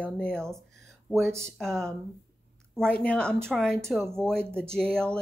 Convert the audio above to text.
Nails, which right now I'm trying to avoid the gel.